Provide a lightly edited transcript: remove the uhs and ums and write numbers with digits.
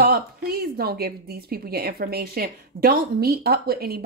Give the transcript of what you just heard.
Please don't give these people your information. Don't meet up with anybody.